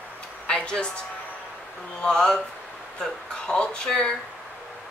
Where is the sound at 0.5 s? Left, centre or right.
Centre.